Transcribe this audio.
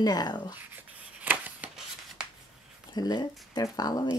No. Look, they're following.